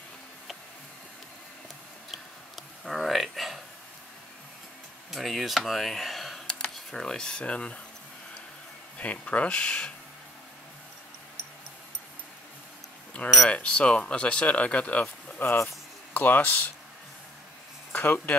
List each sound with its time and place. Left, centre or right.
2.8 s a sound: centre
5.1 s speech: centre
6.4 s speech: centre
8.9 s speech: left
13.5 s speech: centre
17.9 s speech: left